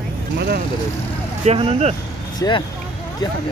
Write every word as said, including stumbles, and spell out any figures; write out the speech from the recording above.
मजा आउँदो रहेछ। चिया खानुहुन्छ? चिया के खाने?